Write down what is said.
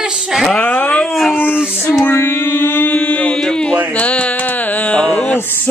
How sweet. No, they're blank.